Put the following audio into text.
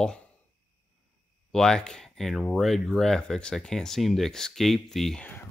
Black and red graphics. I can't seem to escape the